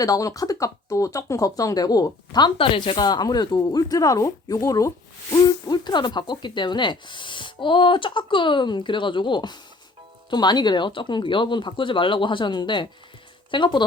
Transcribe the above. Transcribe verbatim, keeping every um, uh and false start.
나오는 카드값도 조금 걱정되고 다음 달에 제가 아무래도 울트라로 요거로 울, 울트라로 바꿨기 때문에 어 조금 그래가지고 좀 많이 그래요. 조금 여러분 바꾸지 말라고 하셨는데 생각보다.